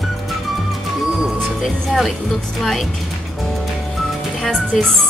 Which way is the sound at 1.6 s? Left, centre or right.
Centre.